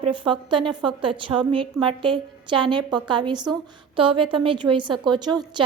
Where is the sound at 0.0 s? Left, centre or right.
Centre.